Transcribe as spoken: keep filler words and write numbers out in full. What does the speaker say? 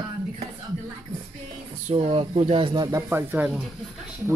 So aku just nak dapatkan.